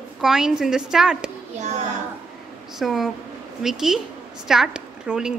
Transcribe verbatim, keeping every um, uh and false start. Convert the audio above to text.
Coins in the start? Yeah. So Vicky, start rolling.